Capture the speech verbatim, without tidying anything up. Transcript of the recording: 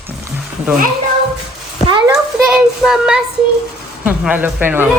दोन. Hello hello friends, mamma. Hello friend.